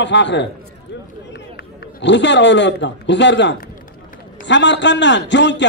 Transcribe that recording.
Faxri. G'uzor avlodidan, G'uzordan. Samarqanddan Jonka.